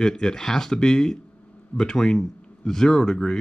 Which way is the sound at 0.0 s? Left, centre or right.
Centre.